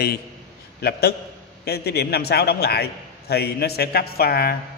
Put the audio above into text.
Thì lập tức cái tiếp điểm 56 đóng lại thì nó sẽ cấp pha.